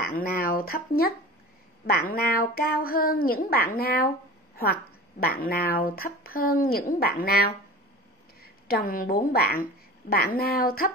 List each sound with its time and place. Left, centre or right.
0.0 s a woman's voice: left
5.2 s a woman's voice: left